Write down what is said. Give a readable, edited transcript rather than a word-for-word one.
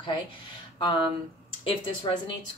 Okay. If this resonates,